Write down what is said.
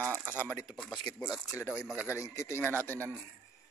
Kasama dito pag basketball at sila daw ay magagaling. Titingnan natin ng